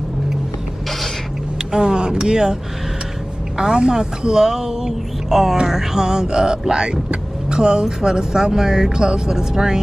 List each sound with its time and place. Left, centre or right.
1.7 s speech: right
3.5 s speech: right
5.7 s music: centre
6.2 s speech: right